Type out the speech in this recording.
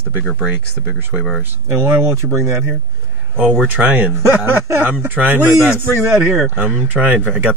The bigger brakes, the bigger sway bars. And why won't you bring that here? Oh, we're trying. I'm trying my best. Please bring that here. I'm trying. I got